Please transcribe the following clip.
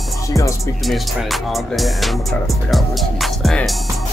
She gonna speak to me in Spanish all day, and I'm gonna try to figure out what she's saying.